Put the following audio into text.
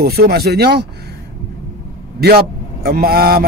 So maksudnya dia.